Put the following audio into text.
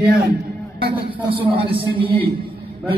لا تقتصر على السميين بل.